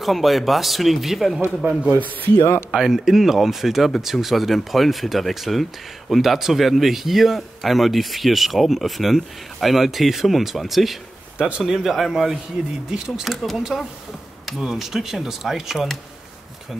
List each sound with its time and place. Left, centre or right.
0.0 s speech: centre
1.6 s a man's voice: right
2.7 s speech: centre
11.3 s speech: centre
11.8 s speech: centre
14.6 s speech: centre